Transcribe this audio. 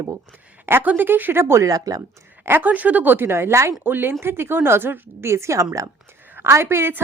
এখন থেকেই সেটা বলে রাখলাম। এখন শুধু গতি নয়, লাইন ও লেন্থের দিকেও নজর দিয়েছি আমরা। আইপিএল।